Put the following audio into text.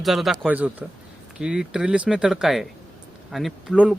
जरा दाखवायचं होतं की ट्रेलिस मेथड काय आहे आणि